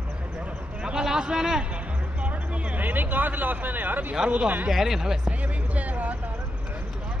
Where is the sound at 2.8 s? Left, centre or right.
Right.